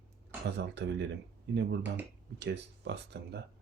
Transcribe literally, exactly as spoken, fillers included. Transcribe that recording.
azaltabilirim. Yine buradan bir kez bastığımda.